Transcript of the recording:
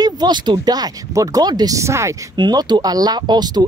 Leave us to die, but God decide not to allow us to.